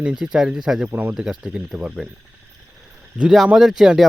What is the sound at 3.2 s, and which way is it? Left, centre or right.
Speech, centre.